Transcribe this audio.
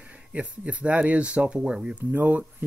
If that is self-aware, we have no